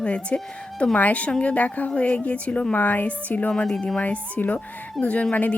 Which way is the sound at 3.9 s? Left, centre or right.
Left.